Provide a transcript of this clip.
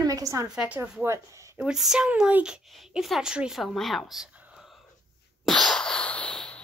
Make a sound effect of what it would sound like if that tree fell on my house.